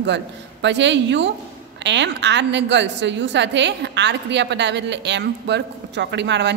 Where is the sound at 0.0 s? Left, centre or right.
Right.